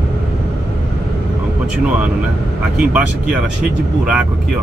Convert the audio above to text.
Vamos continuando, né? Aqui embaixo aqui era cheio de buraco aqui, ó.